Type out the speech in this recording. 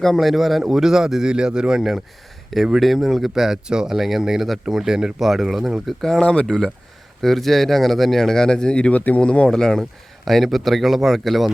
Complaint വരാൻ ഒരു സാധ്യതയില്ലാത്തൊരു വണ്ടിയാണ്. എവിടെയും നിങ്ങൾക്ക് പാച്ചോ അല്ലെങ്കിൽ എന്തെങ്കിലും തട്ടുമുട്ടി അതിന്റെ ഒരു പാടുകളോ നിങ്ങൾക്ക് കാണാൻ പറ്റില്ല. തീർച്ചയായിട്ടും അങ്ങനെ തന്നെയാണ്. കാരണം വെച്ചാൽ 23 മോഡലാണ്, അതിനിപ്പോൾ ഇത്രയ്ക്കുള്ള പഴക്കൽ.